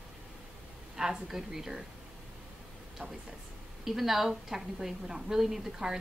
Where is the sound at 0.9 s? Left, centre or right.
Centre.